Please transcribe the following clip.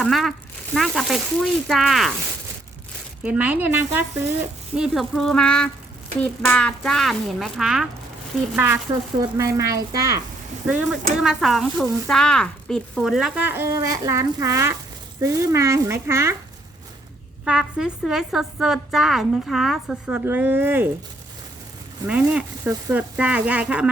มา นางก็ไปคุยจ้า เห็นไหมเนี่ยนางก็ซื้อนี่ถั่วพลูมา10 บาทจ้าเห็นไหมคะ10 บาทสดๆใหม่ๆจ้าซื้อมา2 ถุงจ้า ติดฝนแล้วก็แวะร้านค้า ซื้อมาเห็นไหมคะ ฝากซื้อสวยสดๆจ้าเห็นไหมคะ สดๆเลย เห็นไหมเนี่ยสดๆจ้ายายคะมา